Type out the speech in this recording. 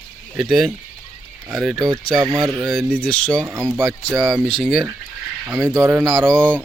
এটাই। আর এটা হচ্ছে আমার নিজস্ব বাচ্চা মিশিংয়ের। আমি ধরেন আরও।